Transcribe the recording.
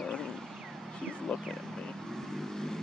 She's looking at me.